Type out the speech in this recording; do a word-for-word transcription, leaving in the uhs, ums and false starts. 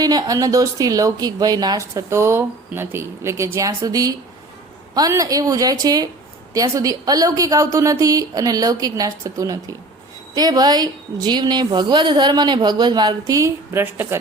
અન્નદોષથી લૌકિક ભય નાશ થતો નથી. એટલે કે જ્યાં સુધી અન્ન એવું જાય છે ત્યાં સુધી અલૌકિક આવતું નથી અને લૌકિક નાશ થતું નથી. તે ભય જીવને ભગવદ ધર્મ અને ભગવદ માર્ગથી ભ્રષ્ટ કરે.